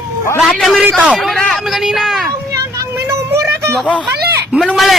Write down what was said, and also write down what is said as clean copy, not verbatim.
Lahat kami rito. Wala kami kanina. Yan ang minumura ko. Nako. Mali! Manong mali?